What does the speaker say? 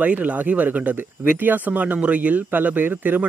வைரலாகி வருகின்றது. வித்தியாசமான முறையில் பல பேர் திருமண